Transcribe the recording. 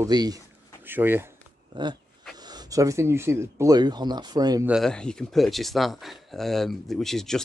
Show you there. So everything you see that's blue on that frame there, you can purchase that, which is just